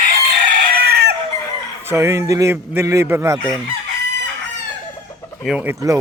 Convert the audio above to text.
So yung deliver natin, yung itlog.